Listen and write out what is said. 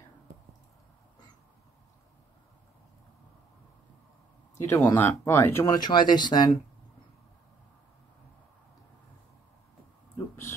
You don't want that. Right, do you want to try this then? Oops.